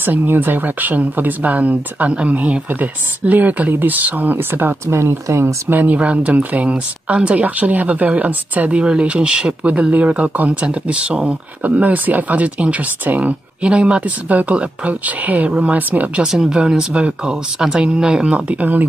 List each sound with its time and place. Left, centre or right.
0.0 s speech: right
5.7 s speech: right
13.6 s speech: right
16.3 s speech: centre; by 18.9 s right